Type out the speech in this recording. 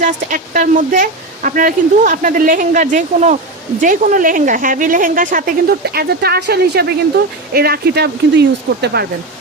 Just একটার মধ্যে আপনারা কিন্তু আপনাদের লেহেঙ্গা, যে কোনো লেহেঙ্গা, হ্যাভি লেহেঙ্গার সাথে কিন্তু as a tassel হিসেবে কিন্তু এই রাখিটা কিন্তু ইউজ করতে পারবেন।